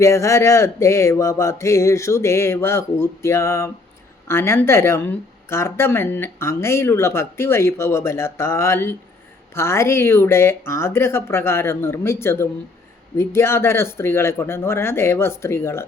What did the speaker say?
വ്യഹരദേവപഥേഷു ദേവഹൂത്യാ. അനന്തരം കർദമൻ അങ്ങയിലുള്ള ഭക്തിവൈഭവ ബലത്താൽ ഭാര്യയുടെ ആഗ്രഹപ്രകാരം നിർമ്മിച്ചതും വിദ്യാധര സ്ത്രീകളെ കൊണ്ട് എന്ന് പറഞ്ഞാൽ ദേവസ്ത്രീകൾ.